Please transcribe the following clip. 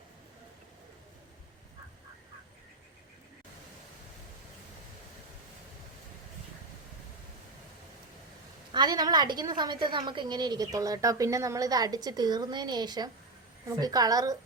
ആദ്യം നമ്മൾ അടിക്കുന്ന സമയത്ത് നമുക്ക് ഇങ്ങനെ ഇരിക്കത്തുള്ളൂ കേട്ടോ. പിന്നെ നമ്മളിത് അടിച്ച് തീർന്നതിന് ശേഷം നമുക്ക് കളറ്.